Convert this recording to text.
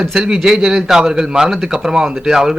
செல்வி ஜெயலலிதா அவர்கள் மரணத்துக்கு அப்புறமா வந்துட்டு அவர்கள்